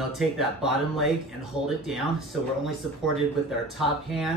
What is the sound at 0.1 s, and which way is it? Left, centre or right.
Speech, centre.